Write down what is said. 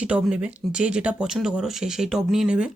টব নেবে, যে যেটা পছন্দ করো সে সেই টব নিয়ে নেবে।